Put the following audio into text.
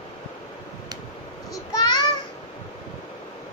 Ika.